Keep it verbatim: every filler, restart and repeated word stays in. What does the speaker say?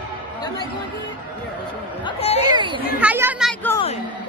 Your night going good? Yeah, it's going good. Okay. Period. How y'all night going?